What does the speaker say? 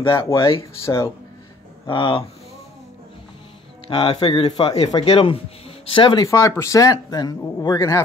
That way. So I figured if I get them 75%, then we're gonna have